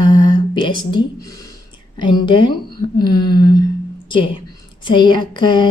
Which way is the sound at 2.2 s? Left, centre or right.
Centre.